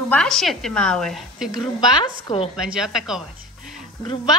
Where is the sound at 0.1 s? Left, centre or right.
Centre.